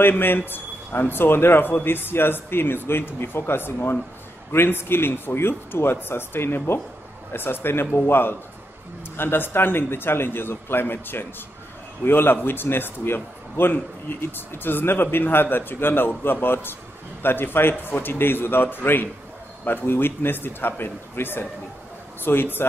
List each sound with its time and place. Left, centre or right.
0.1 s a man's voice: left